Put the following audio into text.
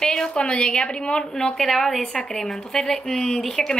Pero cuando llegué a Primor no quedaba de esa crema. Entonces dije que me